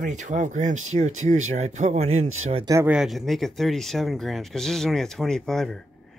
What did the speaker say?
Many 12 gram CO2s there. I put one in so that way I'd make it 37 grams, because this is only a 25er.